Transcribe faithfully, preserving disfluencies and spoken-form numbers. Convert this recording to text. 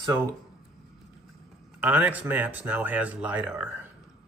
So onX Maps now has LiDAR.